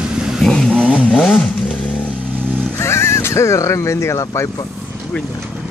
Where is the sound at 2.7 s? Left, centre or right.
Left.